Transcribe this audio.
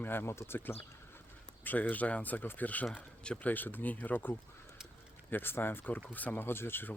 Miałem motocykla przejeżdżającego w pierwsze cieplejsze dni roku, jak stałem w korku w samochodzie czy w